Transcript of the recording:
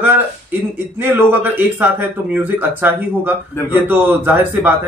अगर इतने लोग अगर एक साथ है तो म्यूजिक अच्छा ही होगा, ये तो जाहिर सी बात है।